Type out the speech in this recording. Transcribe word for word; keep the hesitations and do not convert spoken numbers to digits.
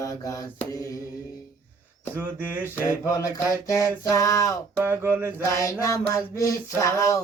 গাছে। যদি সেই ফল খাইতে চাও, পাগল যায় নামাজ বিছাও।